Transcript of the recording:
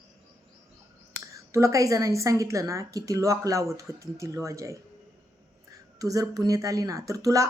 तुला काही जणांनी सांगितलं ना की ती लॉक लावत होती, ती लॉज आहे. तू जर पुण्यात आली ना तर तुला.